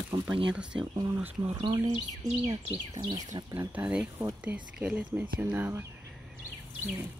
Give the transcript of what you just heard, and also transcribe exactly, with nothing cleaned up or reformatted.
Acompañados de unos morrones. Y aquí está nuestra planta de ejotes que les mencionaba. Miren.